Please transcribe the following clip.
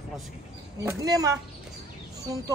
Nin di ne ma. Suntɔ.